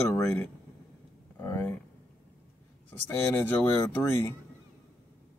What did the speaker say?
All right. So staying in Joel 3.